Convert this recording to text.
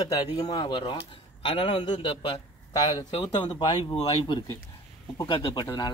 அதிகமாக வரும். அதனால் வந்து இந்த செவுத்தை வந்து வாய்ப்பு இருக்குது உப்பு காற்று பட்டதுனால.